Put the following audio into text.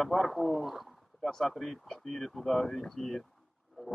Барку часа 3-4 туда идти.